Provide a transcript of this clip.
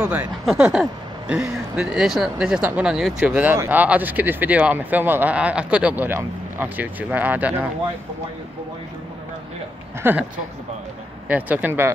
Then? This is not going on YouTube. I'll just keep this video on my phone. Well, I could upload it onto YouTube. I don't know. But why are you doing one around here? Talking about it then. Yeah, talking about.